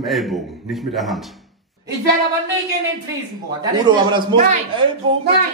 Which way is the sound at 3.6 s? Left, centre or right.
Centre.